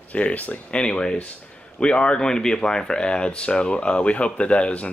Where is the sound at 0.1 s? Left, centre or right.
Left.